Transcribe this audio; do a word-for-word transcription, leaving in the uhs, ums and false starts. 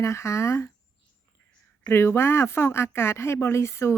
นะคะ หรือว่าฟอกอากาศให้บริสุทธิ์